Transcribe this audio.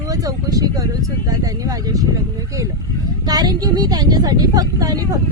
चौकशी करून सुद्धा त्यांनी माझ्याशी लग्न केलं, कारण की मी त्यांच्यासाठी फक्त आणि फक्त.